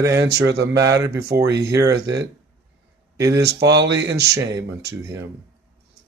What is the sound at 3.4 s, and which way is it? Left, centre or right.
Speech, right.